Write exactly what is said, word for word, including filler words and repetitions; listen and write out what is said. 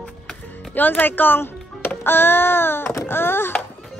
โยนใส่กล่อง เออ เออ